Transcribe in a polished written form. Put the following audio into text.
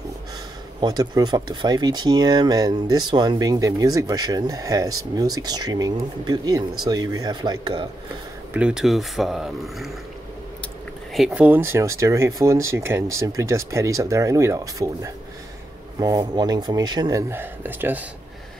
Waterproof up to 5 ATM, and this one being the music version has music streaming built in. So if you have like a Bluetooth headphones, you know, stereo headphones, you can simply just pair these up directly with our phone. More warning information, and let's just